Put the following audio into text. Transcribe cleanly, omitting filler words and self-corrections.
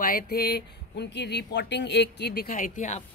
आए थे, उनकी रिपोर्टिंग एक की दिखाई थी आपको।